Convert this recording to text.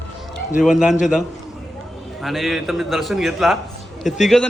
जीवनदानचे इथं आणि इथं मी दर्शन घेतला. हे तिघ जण.